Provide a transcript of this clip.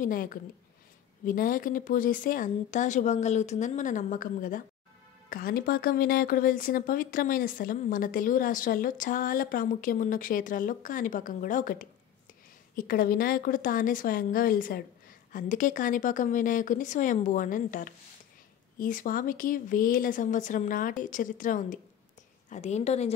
వినాయకుడిని పూజిస్తే అంతా శుభం కలుగుతుందని మన నమ్మకం కదా. కాణిపాకం వినాయకుడు వెలిసిన పవిత్రమైన స్థలం మన తెలుగు రాష్ట్రాల్లో చాలా ప్రాముఖ్యం ఉన్న క్షేత్రాల్లో కాణిపాకం కూడా ఒకటి. ఇక్కడ వినాయకుడు తానే స్వయంగా వెలిశాడు. అందుకే కాణిపాకం వినాయకుడిని స్వయంభూ అని అంటారు. ఈ స్వామికి వేల సంవత్సరం నాటి చరిత్ర ఉంది. అదేంటో నేను.